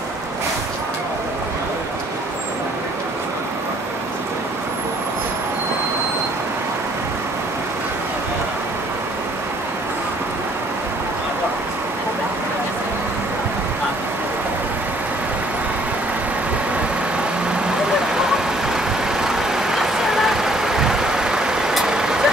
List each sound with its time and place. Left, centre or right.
19.2 s vehicle: centre